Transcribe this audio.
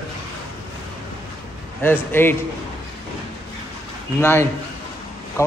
Yes, 8, 9.